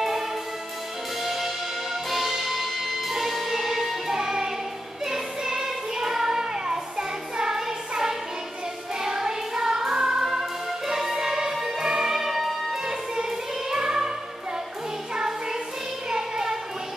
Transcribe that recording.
This is the day, this is the hour, a sense of excitement is filling the hall. This is the day, this is the hour, the queen tells her secret, the queen.